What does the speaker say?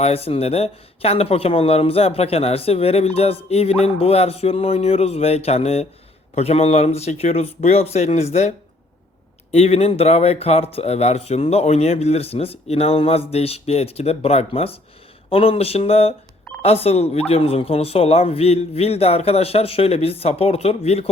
Sayesinde de kendi Pokemon'larımıza yaprak enerjisi verebileceğiz. Eevee'nin bu versiyonunu oynuyoruz ve kendi Pokemon'larımızı çekiyoruz. Bu yoksa elinizde Eevee'nin Draw a Card versiyonunda oynayabilirsiniz. İnanılmaz değişik bir etki de bırakmaz. Onun dışında asıl videomuzun konusu olan Will. Will de arkadaşlar şöyle bir supporter. Will.